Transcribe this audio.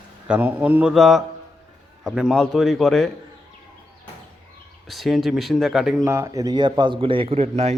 কারণ অন্যরা আপনি মাল তৈরি করে সিএনসি মেশিন দিয়ে কাটিং না, এদের ইয়ার পাসগুলো একুরেট নাই।